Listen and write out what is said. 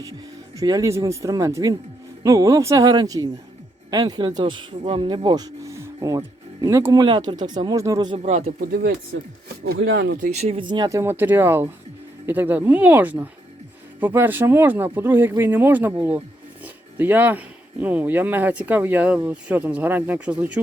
Що я лізу в інструмент. Він, ну, воно все гарантійне. Енхель то ж вам не Бош. От. І акумулятор так само можна розібрати, подивитися, оглянути і ще й відзняти матеріал. І так далі. Можна. По-перше, можна, а по-друге, якби і не можна було, то я, ну, я мега цікавий, я все там з гарантійно, якщо злечу.